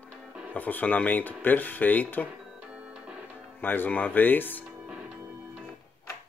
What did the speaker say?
Tá funcionamento perfeito. Mais uma vez.